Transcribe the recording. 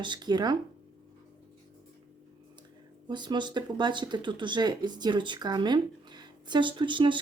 Шкіра. Ось можете побачити, тут уже з дірочками ця штучна.